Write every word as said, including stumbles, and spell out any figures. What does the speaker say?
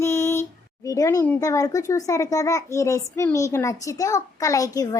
వీడియోని ఇంతవరకు చూసారు కదా, ఈ రెసిపీ మీకు నచ్చితే ఒక్క లైక్ ఇవ్వండి.